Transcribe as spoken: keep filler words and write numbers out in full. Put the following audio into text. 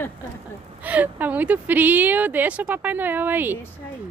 Tá muito frio, deixa o Papai Noel aí. Deixa aí.